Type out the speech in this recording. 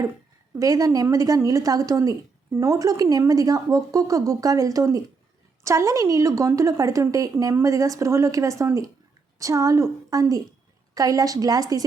వేద నెమ్మదిగా నీళ్లు తాగుతోంది. నోట్లోకి నెమ్మదిగా ఒక్కొక్క గుక్క వెళ్తోంది. చల్లని నీళ్లు గొంతులో పడుతుంటే నెమ్మదిగా స్పృహలోకి వస్తోంది. చాలు అంది. కైలాష్ గ్లాస్ తీసి.